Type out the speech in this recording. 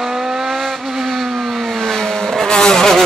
(no speech)